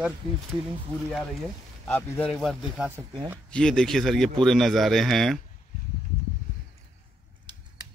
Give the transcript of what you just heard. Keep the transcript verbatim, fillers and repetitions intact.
की फीलिंग पूरी आ रही है। आप इधर एक बार दिखा सकते हैं। ये देखिए सर, ये पूरे नज़ारे हैं।